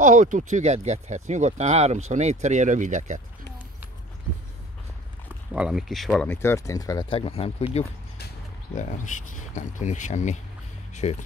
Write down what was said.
Ahol tudsz, ügetgethetsz, nyugodtan háromszor, négyszer ilyen rövideket. Valami kis valami történt vele tegnap, nem tudjuk, de most nem tűnik semmi. Sőt,